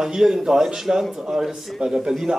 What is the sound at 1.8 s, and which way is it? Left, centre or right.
Speech, centre.